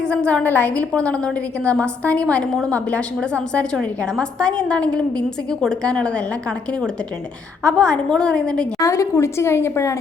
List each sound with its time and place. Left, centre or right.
0.0 s a woman's voice: centre
0.4 s a woman's voice: left
7.6 s a woman's voice: centre
8.8 s a woman's voice: left